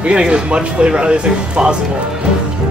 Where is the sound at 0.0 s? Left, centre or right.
Right.